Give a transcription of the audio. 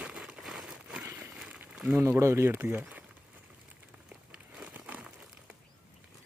இன்னொன்று கூட வெளியே எடுத்துக்க.